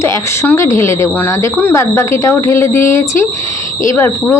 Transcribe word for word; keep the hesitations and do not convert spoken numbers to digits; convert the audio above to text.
একসঙ্গে ঢেলে দেবো না। দেখুন, বাদবাকিটাও ঢেলে দিয়েছি। এবার পুরো।